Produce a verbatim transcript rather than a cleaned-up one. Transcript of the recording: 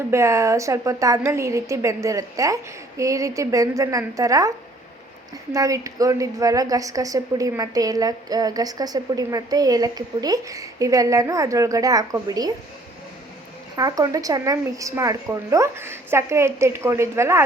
ಬ ಸ್ವಲ್ಪ ಹೊತ್ತಾದ್ಮೇಲೆ ಈ ರೀತಿ ಬೆಂದಿರುತ್ತೆ. ಈ ರೀತಿ ಬೆಂದ ನಂತರ ನಾವು ಇಟ್ಕೊಂಡಿದ್ವಲ್ಲ ಗಸಗಸೆ ಪುಡಿ ಮತ್ತು ಏಲಕ್ಕಿ ಗಸಗಸೆ ಪುಡಿ ಮತ್ತು ಏಲಕ್ಕಿ ಪುಡಿ ಇವೆಲ್ಲನೂ ಅದರೊಳಗಡೆ ಹಾಕೋಬಿಡಿ. ಹಾಕ್ಕೊಂಡು ಚೆನ್ನಾಗಿ ಮಿಕ್ಸ್ ಮಾಡಿಕೊಂಡು ಸಕ್ಕರೆ ಎತ್ತಿಟ್ಕೊಂಡಿದ್ವಲ್ಲ.